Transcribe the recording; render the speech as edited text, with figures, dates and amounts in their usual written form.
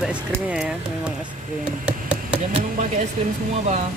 Ada es krimnya ya, memang es krim. Ya memang pakai es krim semua, Bang.